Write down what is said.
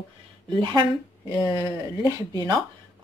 اللحم اللي حبينا.